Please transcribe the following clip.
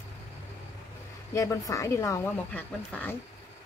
Dây bên phải đi lòn qua một hạt bên phải.